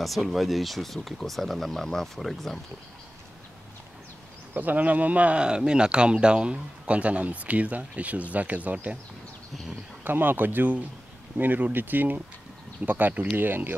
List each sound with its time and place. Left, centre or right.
0.0 s speech: centre
4.6 s speech: right
10.0 s speech: right